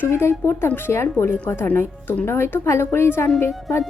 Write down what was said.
অসুবিধায় পড়তাম সে আর বলে কথা নয়। তোমরা হয়তো ভালো করেই জানবে বা।